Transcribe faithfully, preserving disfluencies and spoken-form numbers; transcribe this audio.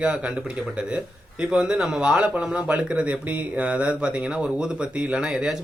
கண்டுபிடிக்கப்பட்டது. இப்போ வந்து நம்ம வாழைப்பழம்லாம் பழுக்கிறது எப்படி, அதாவது பார்த்தீங்கன்னா ஒரு ஊதுபத்தி இல்லைன்னா எதையாச்சும்.